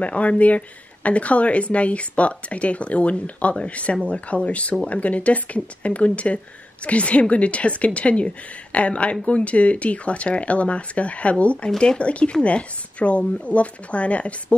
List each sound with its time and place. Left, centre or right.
0.0 s a woman's voice: left